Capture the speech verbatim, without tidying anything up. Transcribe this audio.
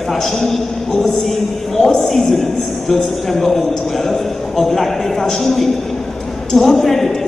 Fashion, overseeing four seasons till September oh twelve of Lakme Fashion Week. To her credit,